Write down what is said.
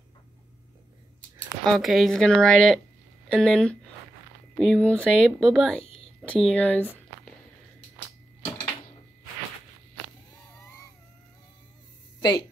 Okay, he's gonna write it, and then we will say bye-bye to you guys. Fake.